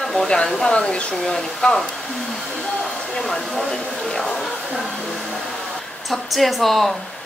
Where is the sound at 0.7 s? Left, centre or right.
Left.